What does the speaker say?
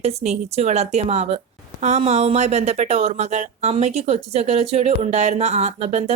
സ്നേഹിച്ചു വളർത്തിയ മാവ്. ആ മാവുമായി ബന്ധപ്പെട്ട ഓർമ്മകൾ അമ്മയ്ക്ക് കൊച്ചു ചക്കരച്ചിയോട് ഉണ്ടായിരുന്ന ആത്മബന്ധം.